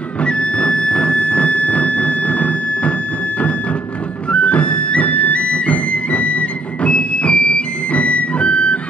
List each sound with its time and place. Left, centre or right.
0.2 s music: left
4.3 s music: left
7.9 s music: left